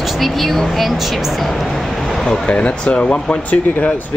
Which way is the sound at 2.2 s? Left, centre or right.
Left.